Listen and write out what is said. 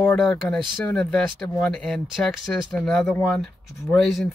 Florida, going to soon invest in one in Texas, another one, raising